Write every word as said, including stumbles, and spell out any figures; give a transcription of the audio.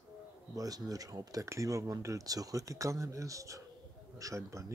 Weiß nicht, ob der Klimawandel zurückgegangen ist. Scheinbar nicht.